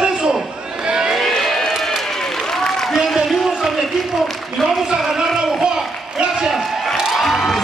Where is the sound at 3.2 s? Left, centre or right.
Centre.